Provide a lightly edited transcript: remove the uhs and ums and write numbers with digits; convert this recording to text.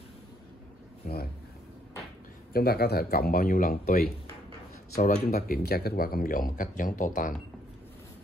Rồi. Chúng ta có thể cộng bao nhiêu lần tùy. Sau đó chúng ta kiểm tra kết quả cộng dồn một cách nhấn total.